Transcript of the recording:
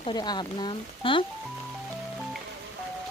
ก็ได้อาบน้ำฮะ